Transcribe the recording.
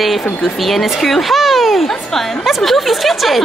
From Goofy and his crew. Hey! That's fun. That's from Goofy's Kitchen.